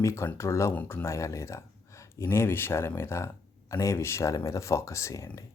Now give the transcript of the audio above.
మీ కంట్రోల్లో ఉంటున్నాయా లేదా అనే విషయాల మీద ఫోకస్ చేయండి.